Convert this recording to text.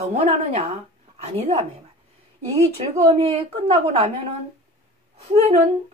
영원하느냐? 아니다. 이 즐거움이 끝나고 나면은 후회는.